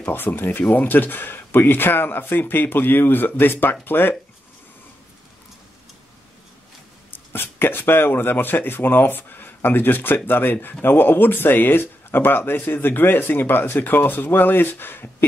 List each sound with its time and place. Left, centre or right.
0.1 s speech: left
7.1 s speech: left